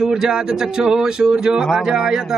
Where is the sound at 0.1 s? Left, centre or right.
Centre.